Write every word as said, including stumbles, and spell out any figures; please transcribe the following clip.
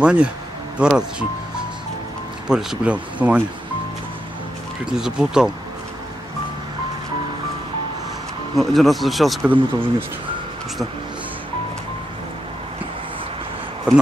Тумане. Два раза, точнее. По лесу гулял в тумане. Чуть не заплутал. Но один раз возвращался, когда мы там же месту. Потому что одна.